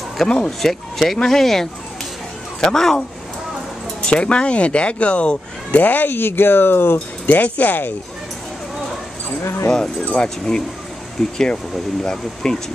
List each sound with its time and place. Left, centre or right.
0.5 s speech: centre
4.0 s speech: left
5.8 s speech: left
7.2 s speech: left
9.4 s speech: left
10.1 s speech: centre